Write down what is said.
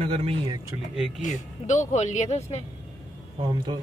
नगर में ही है एक्चुअली, एक ही है। दो खोल लिए थे उसने। और हम तो।